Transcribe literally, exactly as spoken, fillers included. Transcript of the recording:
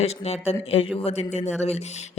കൃഷ്ണേട്ടൻ എഴുപതിന്റെ നിറവിൽ.